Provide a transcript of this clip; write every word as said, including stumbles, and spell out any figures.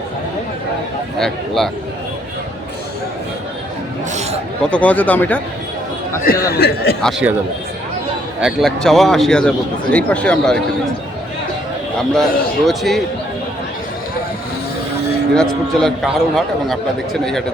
এক লাখ। কত কওয়া দাম এটা? আশি হাজার বলতেছে। এক লাখ চাওয়া, আশি হাজার বলতেছে। এই পাশে আমরা আরেকটা দেখছি। আমরা রয়েছি দিনাজপুর জেলার কাহারোল হাট এবং আপনারা দেখছেন এই হাটে।